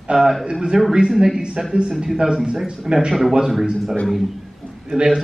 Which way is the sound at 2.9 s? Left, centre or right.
Centre.